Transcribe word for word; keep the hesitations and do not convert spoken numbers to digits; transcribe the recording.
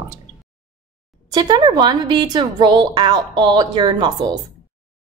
Tip number one would be to roll out all your muscles.